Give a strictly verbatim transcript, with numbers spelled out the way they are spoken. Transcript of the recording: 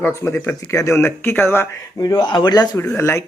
बॉक्समध्ये प्रतिक्रिया देऊन नक्की कळवा. व्हिडिओ आवडल्यास व्हिडिओला लाईक.